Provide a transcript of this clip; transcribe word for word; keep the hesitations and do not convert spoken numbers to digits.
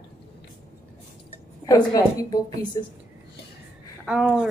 I was about to eat both pieces. All